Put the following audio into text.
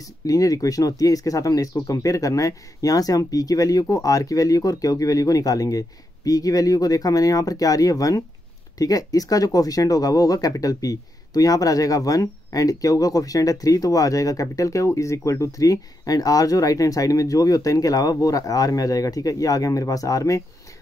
Linear equation होती है, इसके साथ हमने इसको कंपेयर करना है। यहाँ से हम P की वैल्यू को, R की वैल्यू को और Q की वैल्यू को निकालेंगे। P की वैल्यू को देखा मैंने यहाँ पर क्या आ रही है 1, ठीक है। इसका जो कोफिशिएंट होगा वो होगा कैपिटल P, तो यहाँ पर आ जाएगा 1 एंड Q का कोफिशिएंट है 3, तो वो आ जाएगा capital Q is equal to 3 and R जो right hand side में जो भी होता है इनके अलावा वो R में आ जाएगा, ठीक है। ये आ गया मेरे पास R में।